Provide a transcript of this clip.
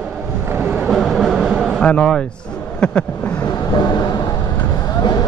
É nóis.